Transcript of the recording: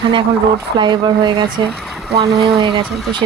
এখানে এখন road flyover হয়ে গেছে, ওয়ান ওয়ে হয়ে গেছে, তো।